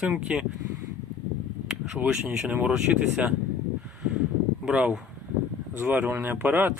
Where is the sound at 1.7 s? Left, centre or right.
Centre.